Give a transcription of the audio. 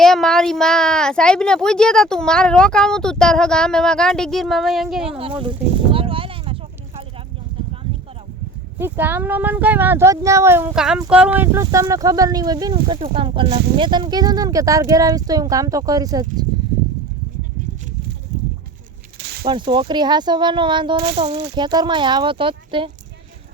એ મારી માં, સાહેબને પૂછ્યા તા તું મારે રોકાવું તું તાર હગા અમે માં ગાંડી ગીરમાં વહી અંગે એમાં મોડું થઈ ગયું. તે કામનો મન કઈ વાંધો જ ના હોય, હું કામ કરું એટલું જ તમને ખબર નહીં હોય બેન, હું કેટલું કામ કરી નાખું. મેં તને કીધું હતું ને કે તાર ઘેર આવીશ તો હું કામ તો કરીશ જ, પણ છોકરી હાસવવાનો વાંધો નતો, હું ખેતરમાં આવત જ તે.